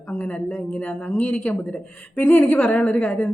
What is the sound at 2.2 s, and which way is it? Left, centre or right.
Speech, left.